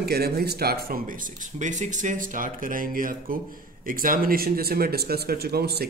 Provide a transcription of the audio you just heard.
कह रहे हैं भाई start from basics, basics से स्टार्ट कराएंगे आपको। एग्जामिनेशन जैसे मैं डिस्कस कर चुका हूँ।